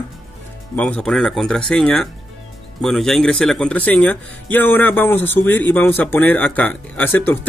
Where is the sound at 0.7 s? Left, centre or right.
Centre.